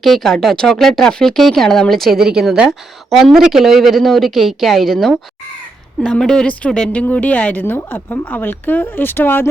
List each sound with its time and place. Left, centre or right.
0.0 s a woman's voice: centre
2.1 s a woman's voice: centre
6.0 s speech: centre
7.0 s speech: left
7.6 s speech: left